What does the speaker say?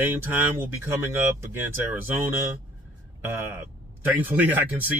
Game time will be coming up against Arizona. Thankfully, I can see